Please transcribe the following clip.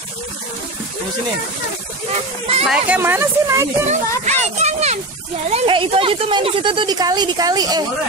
Sini sini. Naiknya mana sih naiknya? Jangan. Itu aja tuh main di situ tuh di kali, di kali.